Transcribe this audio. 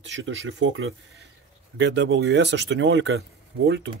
Šito šlifuoklio GWS 18 voltų.